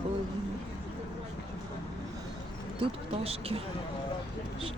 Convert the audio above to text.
Тут пташки.